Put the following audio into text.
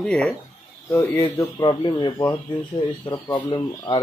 भी है। तो ये जो प्रॉब्लम है बहुत दिन से इस तरह प्रॉब्लम आ।